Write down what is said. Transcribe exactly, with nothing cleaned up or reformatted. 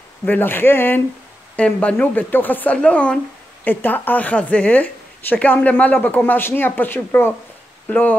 ולכן הם בנו בתוך הסלון את האח הזה, שקם למעלה בקומה השנייה, פשוט לא, לא.